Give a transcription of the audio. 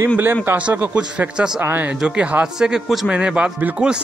Team blame caster को कुछ fractures आए हैं जो कि हादसे के कुछ महीने बाद बिल्कुल।